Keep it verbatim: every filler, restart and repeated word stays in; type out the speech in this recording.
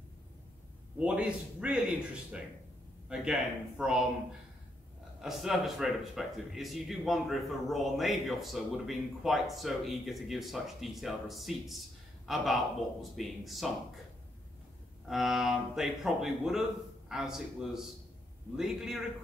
What is really interesting, again, from a surface raider perspective, is you do wonder if a Royal Navy officer would have been quite so eager to give such detailed receipts about what was being sunk. Um, they probably would have, as it was legally required.